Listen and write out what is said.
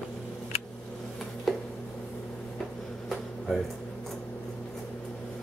Hey.